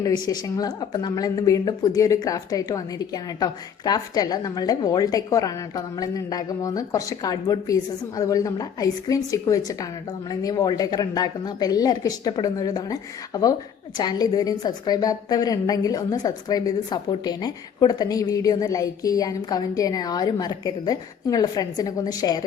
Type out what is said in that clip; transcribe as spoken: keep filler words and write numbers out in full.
വിശേഷങ്ങൾ. അപ്പം നമ്മളിന്ന് വീണ്ടും പുതിയൊരു ക്രാഫ്റ്റായിട്ട് വന്നിരിക്കുകയാണ് കേട്ടോ. ക്രാഫ്റ്റ് അല്ല, നമ്മളുടെ വോൾ ഡെക്കോറാണ് കേട്ടോ നമ്മളിന്ന് ഉണ്ടാക്കാൻ പോകുന്നത്. കുറച്ച് കാർഡ്ബോർഡ് പീസസും അതുപോലെ നമ്മുടെ ice cream stick വെച്ചിട്ടാണ് കേട്ടോ നമ്മളിന്ന് ഈ വോൾ ഡെക്കോർ ഉണ്ടാക്കുന്നത്. അപ്പോൾ എല്ലാവർക്കും ഇഷ്ടപ്പെടുന്ന ഒരു ഇതാണ്. അപ്പോൾ ചാനൽ ഇതുവരെയും സബ്സ്ക്രൈബ് ചെയ്യാത്തവരുണ്ടെങ്കിൽ ഒന്ന് സബ്സ്ക്രൈബ് ചെയ്ത് സപ്പോർട്ട് ചെയ്യണേ. കൂടെ തന്നെ ഈ വീഡിയോ ഒന്ന് ലൈക്ക് ചെയ്യാനും കമൻറ്റ് ചെയ്യാനും ആരും മറക്കരുത്. നിങ്ങളുടെ ഫ്രണ്ട്സിനൊക്കെ ഒന്ന് ഷെയർ.